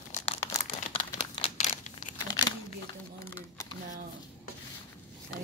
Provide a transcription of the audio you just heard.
How could you get them under now?